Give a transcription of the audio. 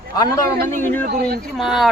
ఆ 150 మంది ఇండ్ల గురించి మా.